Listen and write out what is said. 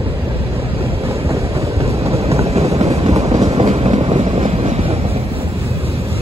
(no speech)